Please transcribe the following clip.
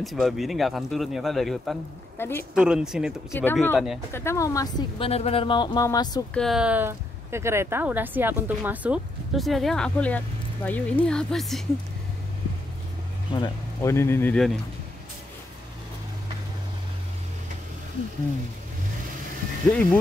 Si babi ini nggak akan turun ternyata dari hutan. Tadi turun sini tuh si babi hutannya. Kita mau masuk, benar-benar mau masuk ke kereta, udah siap untuk masuk. Terus tiba-tiba aku lihat, Bayu ini apa sih? Mana? Oh ini dia nih. Dia ibu.